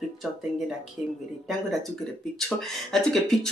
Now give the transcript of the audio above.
Picture thingy that came with it. Thank God I took a picture. I took a picture.